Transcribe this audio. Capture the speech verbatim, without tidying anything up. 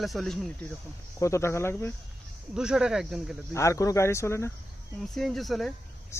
চল্লিশ মিনিট এরকম। কত টাকা লাগবে? দুশো টাকা একজন গেলে। আর কোনো গাড়ি চলে না? সিএনজি চলে।